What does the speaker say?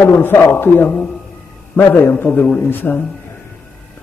فأعطيه. ماذا ينتظر الإنسان؟